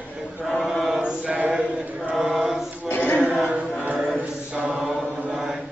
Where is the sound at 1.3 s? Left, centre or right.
Right.